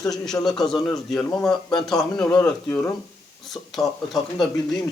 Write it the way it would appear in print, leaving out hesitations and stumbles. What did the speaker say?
İnşallah kazanır diyelim ama ben tahmin olarak diyorum. Takım da bildiğim.